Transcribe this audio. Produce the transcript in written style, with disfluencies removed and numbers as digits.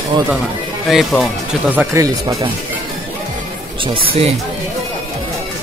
Вот она, Apple. Что-то закрылись пока. Часы.